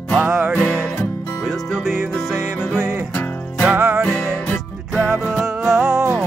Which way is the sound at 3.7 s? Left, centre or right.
Right.